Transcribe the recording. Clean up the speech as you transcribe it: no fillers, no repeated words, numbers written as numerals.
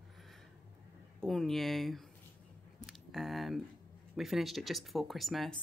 All new. We finished it just before Christmas.